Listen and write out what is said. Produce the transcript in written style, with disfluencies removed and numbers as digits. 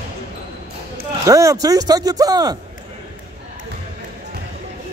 Damn, Teach, take your time.